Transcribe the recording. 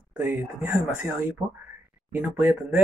Tenía demasiado hipo y no podía atender.